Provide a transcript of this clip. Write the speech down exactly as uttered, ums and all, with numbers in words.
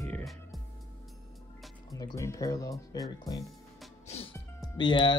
Here on the green parallel, very clean. But yeah.